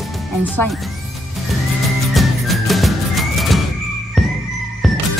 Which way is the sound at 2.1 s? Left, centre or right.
Centre.